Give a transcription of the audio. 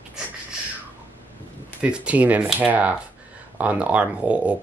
15 and a half on the armhole.